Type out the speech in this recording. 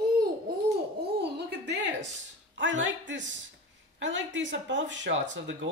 Ooh, ooh, ooh, look at this. I like this. I like these above shots of the goal.